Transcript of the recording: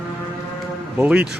Болить.